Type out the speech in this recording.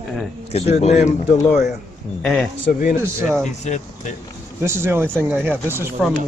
Che di Named Deloia. Sabina. This is the only thing they have. This is from